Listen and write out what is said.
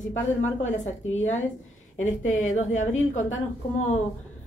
Participar del marco de las actividades en este 2 de abril. Contanos cómo